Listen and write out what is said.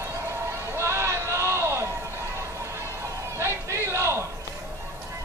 Why, Lord? Take me, Lord.